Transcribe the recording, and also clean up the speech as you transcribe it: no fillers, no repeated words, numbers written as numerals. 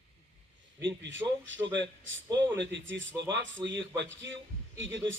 Він пішов, щоб сповнити ці слова своїх батьків і дідусів.